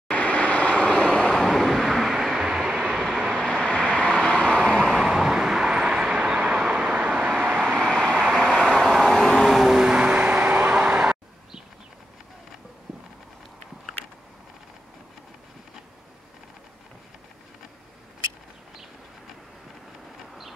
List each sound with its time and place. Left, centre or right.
0.1 s vehicle: left; by 2.1 s centre
2.1 s vehicle: centre
4.0 s vehicle: centre
4.5 s vehicle: centre
4.7 s vehicle: centre; by 7.1 s right
7.1 s vehicle: centre
7.9 s vehicle: centre
8.2 s vehicle: centre; by 10.8 s right
10.8 s vehicle: centre